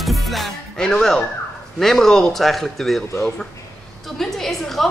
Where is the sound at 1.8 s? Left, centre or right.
Centre.